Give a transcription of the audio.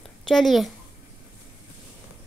चलिए।